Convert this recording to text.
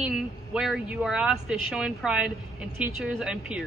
Where you are asked is showing pride in teachers and peers.